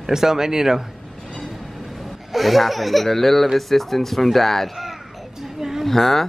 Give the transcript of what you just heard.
There's so many of them. It happened with a little of assistance from Dad. Huh?